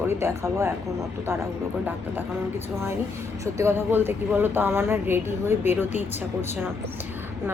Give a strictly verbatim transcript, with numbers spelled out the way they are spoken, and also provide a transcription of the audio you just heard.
দেখাবো। এখন অত তাড়াহুড়ো করে ডাক্তার দেখানোর কিছু হয়নি। সত্যি কথা বলতে কি বলো তো, আমার না রেডি হয়ে বেরোতে ইচ্ছা করছে না।